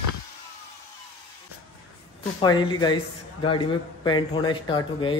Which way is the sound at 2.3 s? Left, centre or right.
Centre.